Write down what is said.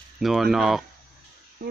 No, no.